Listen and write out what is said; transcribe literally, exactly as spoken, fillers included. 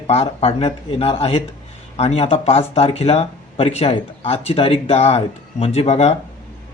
पार पाडण्यात येणार आहेत आणि आता पाच तारखेला परीक्षा आहेत. आजची तारीख दहा आहेत, म्हणजे बघा.